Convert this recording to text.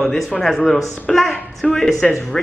This one has a little splat to it. It says